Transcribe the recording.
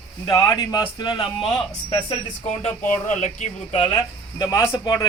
இந்த ஆடி மாசத்துல நம்ம ஸ்பெஷல் டிஸ்கவுண்ட்டாக போடுறோம் லக்கி புக்கால. இந்த மாதம் போடுற.